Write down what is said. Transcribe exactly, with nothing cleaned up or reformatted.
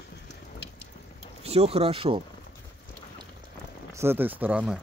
Все хорошо с этой стороны.